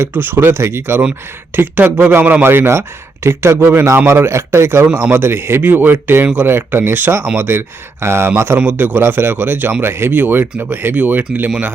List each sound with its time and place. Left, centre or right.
0.0 s speech: right
4.3 s speech: right
8.5 s speech: right